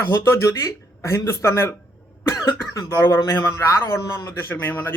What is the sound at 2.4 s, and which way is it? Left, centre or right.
Speech, left.